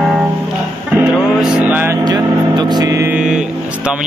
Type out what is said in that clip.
Terus lanjut untuk si stomnya.